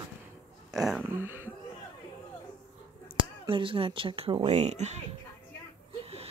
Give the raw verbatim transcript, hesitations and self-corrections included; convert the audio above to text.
Um, they're just gonna check her weight.